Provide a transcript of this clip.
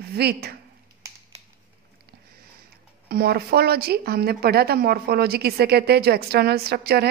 With morphology. हमने पढ़ा था मॉर्फोलॉजी किसे कहते हैं, जो एक्सटर्नल स्ट्रक्चर है।